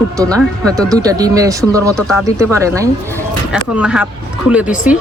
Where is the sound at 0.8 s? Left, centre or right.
Centre.